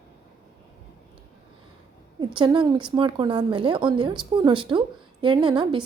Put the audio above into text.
ಇದು ಚೆನ್ನಾಗಿ ಮಿಕ್ಸ್ ಮಾಡ್ಕೊಂಡಾದಮೇಲೆ 1-2 ಸ್ಪೂನಷ್ಟು ಎಣ್ಣೆನ ಬಿಸಿ.